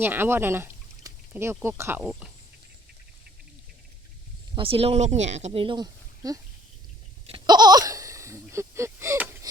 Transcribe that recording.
หญ้าบ่นั่นน่ะ ก็เรียกกกเขา ว่าสิลงลกหญ้าก็ไปลง หึ โอ้โอ้